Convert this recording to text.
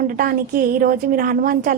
ఉండటానికి ఈరోజు మీరు హనుమాన్.